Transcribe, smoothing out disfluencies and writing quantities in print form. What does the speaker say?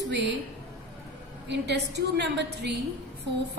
Way, in test tube number 3, 4,